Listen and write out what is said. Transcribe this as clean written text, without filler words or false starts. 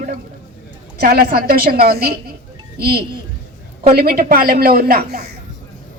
చాలా సంతోషంగా ఉంది. ఈ కొలిమిటపాలెంలో ఉన్న